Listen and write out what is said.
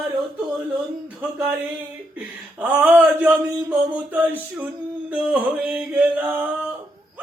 অতল অন্ধকারে আজ আমি মমতা শূন্য হয়ে গেলাম।